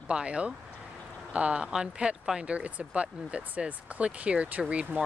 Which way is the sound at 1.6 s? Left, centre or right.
Centre.